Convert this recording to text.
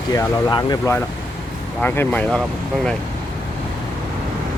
เกียร์เราล้างเรียบร้อยแล้ว ล้างให้ใหม่แล้วครับข้างใน